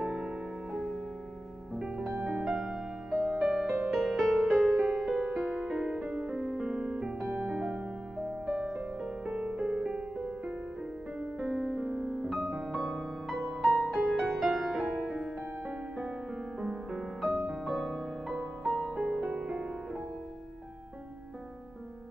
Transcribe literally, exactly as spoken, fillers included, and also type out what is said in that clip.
(no speech)